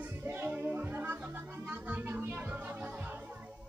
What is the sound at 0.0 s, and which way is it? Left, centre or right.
Music, right.